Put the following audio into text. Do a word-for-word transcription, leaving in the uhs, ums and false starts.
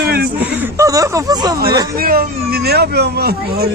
Adam kafa sallıyor. Adam diyor ne yapıyor ama?